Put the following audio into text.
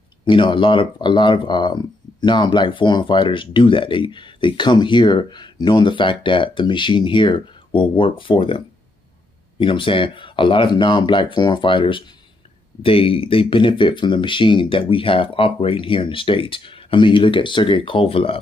You know, a lot of non-black foreign fighters do that. They come here knowing the fact that the machine here will work for them. You know what I'm saying? A lot of non-black foreign fighters, they benefit from the machine that we have operating here in the States. I mean, you look at Sergey Kovalev.